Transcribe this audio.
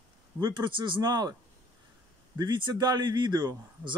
Ви про це знали? Дивіться далі відео.